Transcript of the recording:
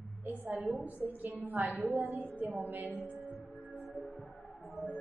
Esa luz es quien nos ayuda en este momento.